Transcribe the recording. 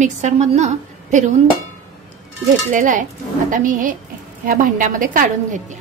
मिक्सरमधनं फिरवून घेतलेलं आहे. आता मी हे ह्या भांड्यामध्ये काढून घेते.